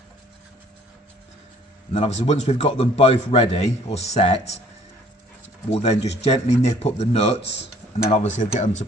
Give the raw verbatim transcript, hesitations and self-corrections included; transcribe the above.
And then obviously once we've got them both ready or set, we'll then just gently nip up the nuts, and then obviously we'll get them to